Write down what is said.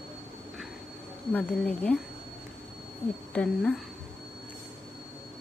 ಮೊದಲಿಗೆ ಹಿಟ್ಟನ್ನು.